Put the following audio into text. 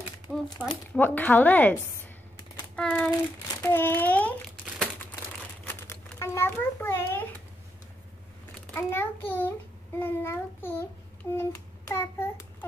What colours? Blue, another blue, another green, and another green, and then purple.